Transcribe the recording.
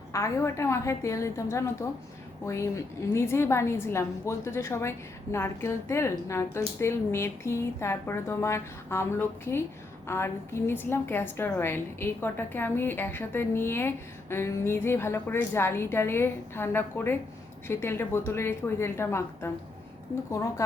আগেও একটা মাথায় তেল দিতাম জানো তো, ওই নিজেই বানিয়েছিলাম। বলতো যে সবাই নারকেল তেল, মেথি, তারপরে তোমার আমলকি আর কি নিয়েছিলাম ক্যাস্টর অয়েল, এই কটাকে আমি একসাথে নিয়ে নিজেই ভালো করে জ্বালিয়ে টালিয়ে ঠান্ডা করে সেই তেলটা বোতলে রেখে ওই তেলটা মাখতাম, কিন্তু কোনো।